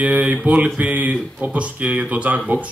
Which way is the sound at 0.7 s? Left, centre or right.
Right.